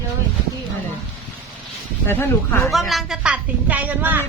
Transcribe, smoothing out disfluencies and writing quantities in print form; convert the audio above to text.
เลยที่เอามา แต่ถ้าหนูขาย หนูกำลังจะตัดสินใจกันว่า